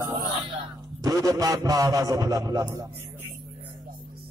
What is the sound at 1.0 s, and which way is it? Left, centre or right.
A man's voice, right.